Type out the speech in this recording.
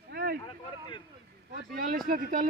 42 না 43।